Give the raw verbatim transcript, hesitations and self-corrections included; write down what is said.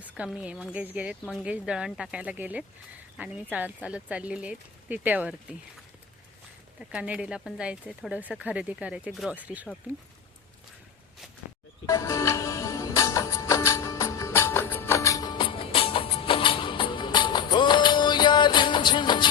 कमी आहे. मंगेश गेलेत, मंगेश दळण टाकायला गेलेत आणि मी चालत चालत चाललेली आहे तिट्यावरती. तर कनेडीला पण जायचं आहे, थोडंसं खरेदी करायचे, ग्रॉसरी शॉपिंग. हो या रिमझिम.